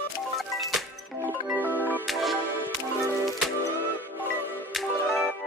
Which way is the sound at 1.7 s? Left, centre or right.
Left.